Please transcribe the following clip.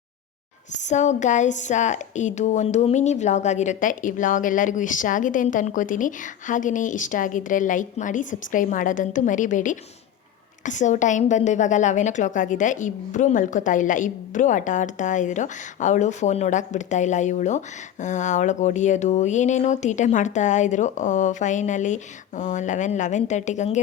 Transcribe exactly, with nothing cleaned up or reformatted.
So guys, ಇದು ಒಂದು mini vlog ಆಗಿರುತ್ತೆ. ಈ ವ್ಲಾಗ್ ಎಲ್ಲರಿಗೂ ಇಷ್ಟ ಆಗಿದೆ ಅಂತ ಅನ್ಕೋತೀನಿ. ಹಾಗೆಯೇ ಇಷ್ಟ ಆಗಿದ್ದರೆ ಲೈಕ್ ಮಾಡಿ, ಸಬ್ಸ್ಕ್ರೈಬ್ ಮಾಡೋದಂತೂ ಮರಿಬೇಡಿ. ಸೊ ಟೈಮ್ ಬಂದು ಇವಾಗ ಲೆವೆನ್ ಓ ಕ್ಲಾಕ್ ಆಗಿದೆ. ಇಬ್ಬರು ಮಲ್ಕೋತಾ ಇಲ್ಲ, ಇಬ್ಬರು ಆಟ ಆಡ್ತಾ ಇದ್ರು. ಅವಳು ಫೋನ್ ನೋಡೋಕೆ ಬಿಡ್ತಾ ಇಲ್ಲ, ಇವಳು ಅವಳಿಗೆ ಹೊಡಿಯೋದು ಏನೇನೋ ತೀಟೆ ಮಾಡ್ತಾಯಿದ್ರು. Finally eleven eleven ತರ್ಟಿಗೆ ಹಂಗೆ.